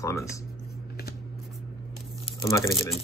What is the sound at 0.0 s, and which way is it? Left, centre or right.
Speech, centre.